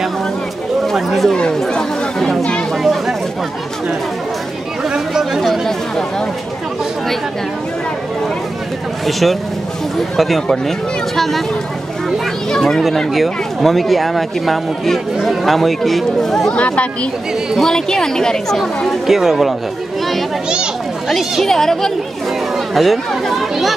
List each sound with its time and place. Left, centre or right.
0.9 s speech: centre
1.3 s speech: centre
2.8 s chatter: centre
4.9 s chatter: centre
9.0 s speech: centre
12.4 s a woman's voice: centre
16.5 s speech: left
17.6 s a woman's voice: centre
18.9 s speech: centre
21.1 s a woman's voice: centre